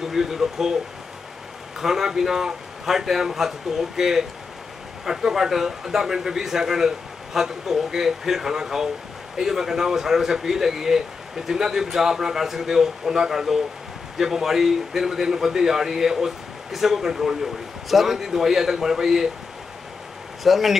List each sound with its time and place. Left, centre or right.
0.1 s speech: centre
1.8 s speech: centre
20.4 s speech: centre